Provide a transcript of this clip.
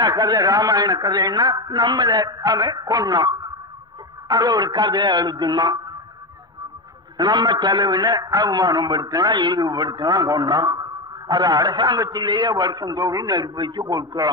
கதை ராமாயண கதைன்னா நம்மளை அவன் கொன்னான், அதை ஒரு கதையை எழுதுனான், நம்ம தலைவனை அவமானப்படுத்தினா இழிவுபடுத்தினா கொன்னான். அதை அரசாங்கத்திலேயே வருஷந்தோறும் நெருப்பு வச்சு கொடுக்கலாம்.